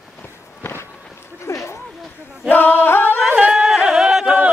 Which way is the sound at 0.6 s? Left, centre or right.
Left.